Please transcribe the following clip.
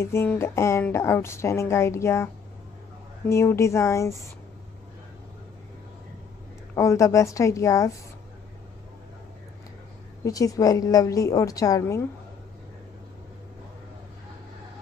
Amazing and outstanding idea, new designs, all the best ideas, which is very lovely or charming.